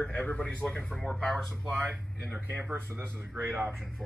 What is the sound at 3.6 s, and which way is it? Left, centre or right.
Speech, right.